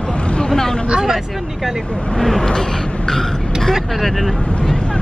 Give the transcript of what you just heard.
टोक्न आउन खोजिरहेको छ। निकालेको। गरेन।